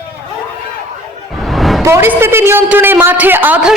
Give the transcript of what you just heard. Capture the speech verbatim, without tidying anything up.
পরিস্থিতি নিয়ন্ত্রণে মাঠে আধা।